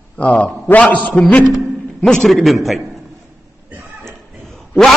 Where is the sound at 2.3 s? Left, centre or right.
Centre.